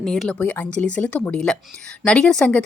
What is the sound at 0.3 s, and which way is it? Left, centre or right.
Speech, left.